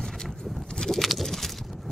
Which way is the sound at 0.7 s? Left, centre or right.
Centre.